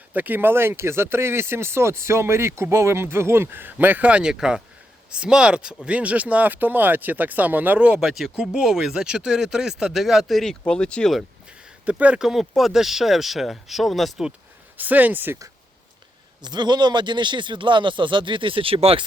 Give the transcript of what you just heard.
Такий маленький, за 3800, сьомий рік, кубовий двигун, механіка. Смарт, він же ж на автоматі, так само на роботі, кубовий, за 4300, 9 рік, полетіли. Тепер кому подешевше. Що в нас тут? Сенсік. З двигуном 1.6 від Ланоса за 2000 баксів.